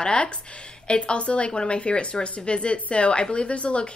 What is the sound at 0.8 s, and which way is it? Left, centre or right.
A woman's voice, left.